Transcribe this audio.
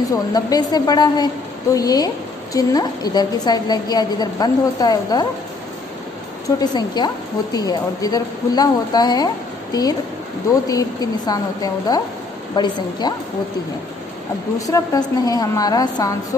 390 से बड़ा है, तो ये चिन्ह इधर की साइड लग गया। जिधर बंद होता है उधर छोटी संख्या होती है और जिधर खुला होता है तीर, दो तीर के निशान होते हैं, उधर बड़ी संख्या होती है। अब दूसरा प्रश्न है हमारा 700।